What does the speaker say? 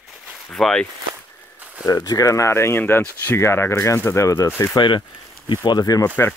Vai desgranar ainda antes de chegar à garganta da ceifeira e pode haver uma perca.